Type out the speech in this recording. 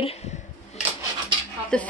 The